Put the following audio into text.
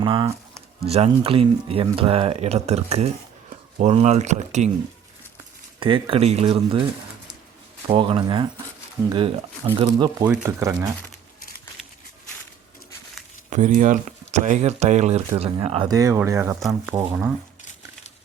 ஜங்க்லின் என்ற இடத்திற்கு ஒரு நாள் ட்ரெக்கிங் தேக்கடியிலிருந்து போகணுங்க. அங்கேருந்து போயிட்டுருக்குறேங்க. பெரியார் டைகர் ட்ரையல் இருக்குது இல்லைங்க, அதே வழியாகத்தான் போகணும்.